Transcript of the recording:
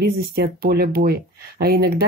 Близости от поля боя, а иногда.